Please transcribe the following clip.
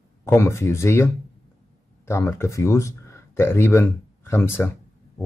مقاومة فيوزية تعمل كفيوز تقريبا 5.